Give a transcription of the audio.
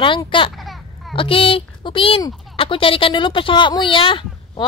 Rangka. Oke, Upin, aku carikan dulu pesawatmu ya.